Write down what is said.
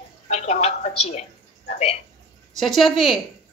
Aqui, mostra pra tia. Tá bem. Deixa a tia ver.